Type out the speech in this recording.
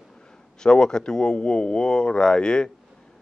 Sha wakati wo uwo uwo raye,